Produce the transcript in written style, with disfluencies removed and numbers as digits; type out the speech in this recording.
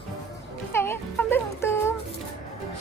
ไหนความดื้อของตูม